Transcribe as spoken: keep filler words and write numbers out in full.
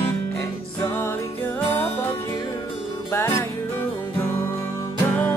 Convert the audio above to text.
And it's all because of you, but I you go.